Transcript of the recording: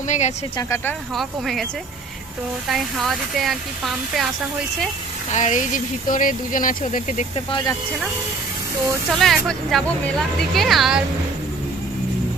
কমে গেছে চাকাটার হাওয়া কমে গেছে, তো তাই হাওয়া দিতে আর কি পাম্পে আসা হয়েছে। আর এই যে ভিতরে দুজন আছে, ওদেরকে দেখতে পাওয়া যাচ্ছে না। তো চলো এখন যাব মেলার দিকে। আর।